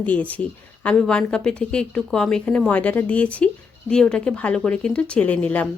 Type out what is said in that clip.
দিয়েছি। আমি 1 কাপের থেকে একটু কম এখানে ময়দাটা দিয়েছি, দিয়ে ওটাকে ভালো করে কিন্তু চেলে নিলাম।